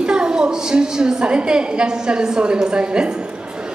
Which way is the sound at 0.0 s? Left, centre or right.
Right.